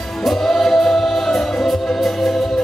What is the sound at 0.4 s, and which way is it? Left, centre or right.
Music, centre.